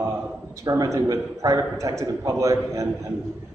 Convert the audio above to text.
Experimenting with private, protected, and public, and